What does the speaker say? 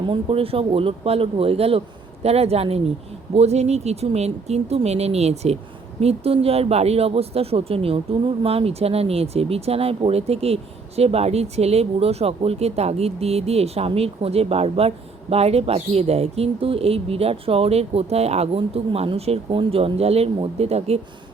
এমন করে সব ওলটপালট হয়ে গেল তারা জানেনি, বোঝেনি কিছু, কিন্তু মেনে নিয়েছে। মৃত্যুঞ্জয়ের বাড়ির অবস্থা শোচনীয়। টুনুর মা বিছানা নিয়েছে। বিছানায় পড়ে থেকেই সে বাড়ির ছেলে বুড়ো সকলকে তাগিদ দিয়ে দিয়ে স্বামীর খোঁজে বারবার বাইরে পাঠিয়ে দেয়। কিন্তু এই বিরাট শহরের কোথায় আগন্তুক মানুষের কোন জঞ্জালের মধ্যে তাকে।